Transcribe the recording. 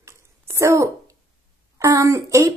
So,